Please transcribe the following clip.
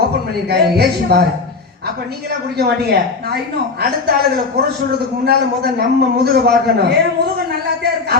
Open பண்ணிருக்காங்க AC பாரு. அப்ப நீங்களா குடிக்க மாட்டீங்க. நான் இன்னும் அடுத்த ஆளுகளை குறை சொல்றதுக்கு முன்னால நம்ம முதுக பார்க்கணும். ஏன் முதுகு நல்லாத்தே இருக்கு.